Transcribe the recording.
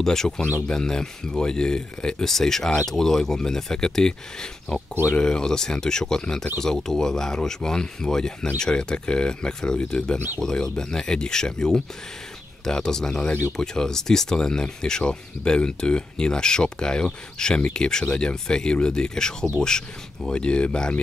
Vannak benne, vagy össze is állt olaj van benne feketék, akkor az azt jelenti, hogy sokat mentek az autóval városban, vagy nem cseréltek megfelelő időben olajat benne, egyik sem jó. Tehát az lenne a legjobb, hogyha az tiszta lenne, és a beöntő nyílás sapkája semmiképp se legyen fehér, üledékes, habos, vagy bármi.